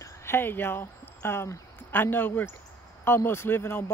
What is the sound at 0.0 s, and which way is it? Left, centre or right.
Speech, left.